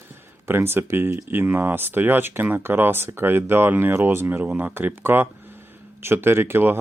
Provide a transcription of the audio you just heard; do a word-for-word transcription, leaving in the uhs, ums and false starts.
В принципі, і на стоячки на карасика ідеальний розмір, вона кріпка. чотири кілограми.